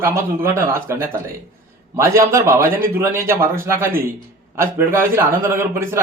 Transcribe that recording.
कामाचं उद्घाटन आज करण्यात आलंय. माजी आमदार बाबाजानी दुर्राणी यांच्या मार्गदर्शनाखाली आज पेडगाव येथील आनंदनगर परिसरात.